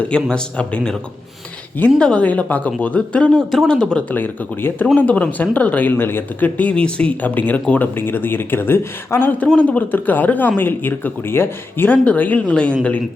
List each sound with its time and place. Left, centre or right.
0.1 s speech: centre
2.0 s speech: centre
3.3 s speech: centre
3.7 s speech: centre
4.1 s speech: left
9.6 s speech: centre